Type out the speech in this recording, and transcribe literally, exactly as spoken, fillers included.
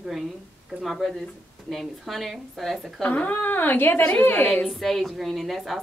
Green, because my brother's name is Hunter, so that's a color. Ah, yeah, that is. She was gonna name me Sage Green, and that's also.